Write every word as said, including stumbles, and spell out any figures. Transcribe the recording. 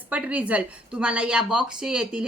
पट रिझल्ट तुम्हाला या बॉक्सचे येतील.